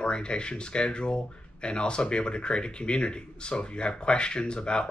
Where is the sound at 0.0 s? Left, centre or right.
Left.